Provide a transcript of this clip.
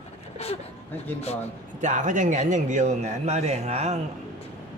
ให้กินก่อน จ่าเขาจะแหงนอย่างเดียวแหงนมาเด็กหา